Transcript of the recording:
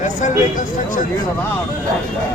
SLV construction.